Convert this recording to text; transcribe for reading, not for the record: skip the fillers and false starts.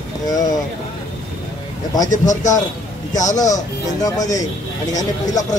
हे भाजप सरकार इथे आलं केंद्रामध्ये आणि ह्याने पहिला प्रस्ताव.